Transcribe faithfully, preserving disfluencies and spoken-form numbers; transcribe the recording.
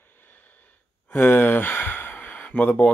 Uh, motherboard.